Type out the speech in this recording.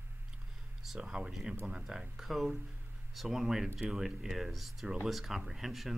So how would you implement that in code? So one way to do it is through a list comprehension.